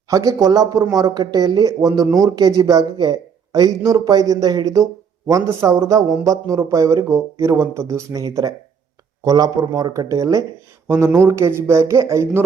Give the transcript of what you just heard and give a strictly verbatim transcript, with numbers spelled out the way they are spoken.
ಹಾಗೆ ಕೊಲ್ಲಾಪುರ ಮಾರುಕಟ್ಟೆಯಲ್ಲಿ ಒಂದು ನೂರು ಕೆ ಜಿ ಬ್ಯಾಗ್ಗೆ ಐದುನೂರು ರೂಪಾಯಿದಿಂದ ಹಿಡಿದು ಒಂದು ಸಾವಿರದ ಒಂಬತ್ತು ರೂಪಾಯಿವರೆಗೂ ಇರುವಂಥದ್ದು ಸ್ನೇಹಿತರೆ. ಕೊಲ್ಲಾಪುರ ಮಾರುಕಟ್ಟೆಯಲ್ಲಿ ಒಂದು ನೂರು ಕೆ ಜಿ ಬ್ಯಾಗ್ಗೆ ಐದುನೂರು.